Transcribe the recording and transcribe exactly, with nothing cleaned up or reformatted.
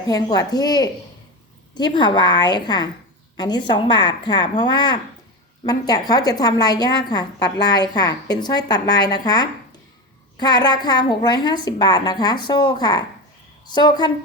แพงกว่าที่ ที่ผ่าหวายค่ะ อันนี้สองบาทค่ะ เพราะว่า มันจะเขาจะทำลายยากค่ะ ตัดลายค่ะ เป็นสร้อยตัดลายนะคะ ค่ะราคาหกร้อยห้าสิบบาทนะคะ โซ่ค่ะ โซ่ขั้น